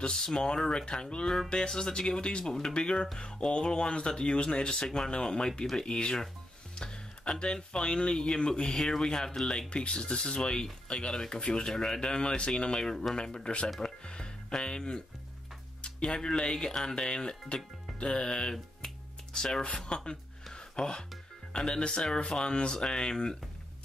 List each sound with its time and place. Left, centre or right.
0.1 s speech: left
1.2 s music: centre
1.7 s speech: left
6.7 s music: left
7.5 s speech: left
9.7 s speech: left
13.7 s music: left
14.8 s speech: left
20.5 s music: left
21.5 s speech: left